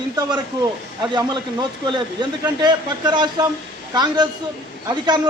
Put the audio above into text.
ఇంతవరకు అది అమలుకు నోచుకోలేదు. ఎందుకంటే పక్క రాష్ట్రం కాంగ్రెస్ అధికారంలో.